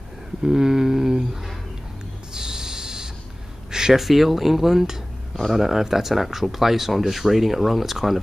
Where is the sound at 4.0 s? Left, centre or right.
Centre.